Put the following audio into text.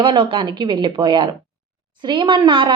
దేవలోకానికి వెళ్ళిపోయారు. శ్రీమన్నారాయణ.